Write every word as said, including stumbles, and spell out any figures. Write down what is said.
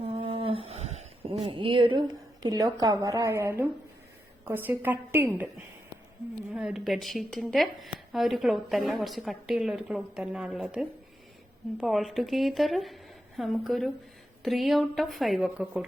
ഈ ഒരു പില്ലോ കവറായാലും കുറച്ച് കട്ടിയുണ്ട്. ഒരു ബെഡ്ഷീറ്റിന്റെ ആ ഒരു ക്ലോത്തല്ല, കുറച്ച് കട്ടിയുള്ള ഒരു ക്ലോത്ത് തന്നെ ഉള്ളത്. അപ്പോൾ ഓൾ ടുഗെദർ നമുക്കൊരു three out of five ഒക്കെ കൊടുക്കാം.